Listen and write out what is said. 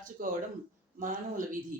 మార్చుకోవడం మానవుల విధి.